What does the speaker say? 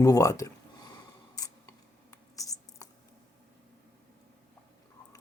Гальмувати.